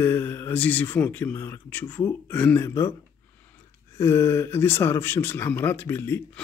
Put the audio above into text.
عزيزيفون كما راكم تشوفوا عنابة. هذه سهرة في الشمس الحمراء تبان لي.